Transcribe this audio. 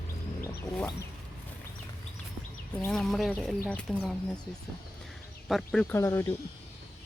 നല്ല പൂവാണ്. പിന്നെ നമ്മുടെ ഇവിടെ എല്ലായിടത്തും കാണുന്ന സൈസ് പർപ്പിൾ കളറൊരു.